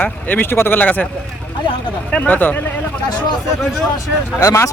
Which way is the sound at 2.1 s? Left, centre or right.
Left.